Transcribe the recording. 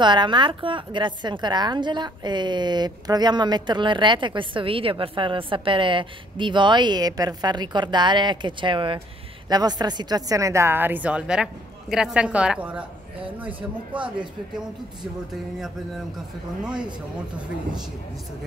Ancora Marco, grazie ancora Angela, e proviamo a metterlo in rete questo video per far sapere di voi e per far ricordare che c'è la vostra situazione da risolvere. Grazie ancora. Noi siamo qua, vi aspettiamo tutti, se volete venire a prendere un caffè con noi, siamo molto felici, visto che